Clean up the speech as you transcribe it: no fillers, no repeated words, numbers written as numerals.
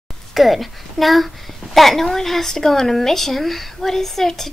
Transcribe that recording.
Good. Now that no one has to go on a mission, what is there to